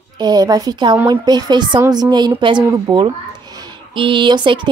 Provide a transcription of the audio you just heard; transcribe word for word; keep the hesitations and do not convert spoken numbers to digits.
É, vai ficar uma imperfeiçãozinha aí no pezinho do bolo. E eu sei que tem